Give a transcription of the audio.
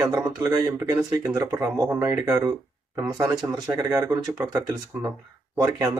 కేంద్ర మంత్రులుగా ఎంపికైన శ్రీ కింజరాపు రామ్మోహన్ నాయుడు గారు, పెమ్మసాని చంద్రశేఖర్ గారి గురించి ఇప్పుడు ఒకసారి తెలుసుకుందాం. వారు కేంద్ర